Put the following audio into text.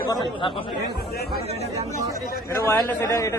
এটা ওয়্যারলেস, এটা।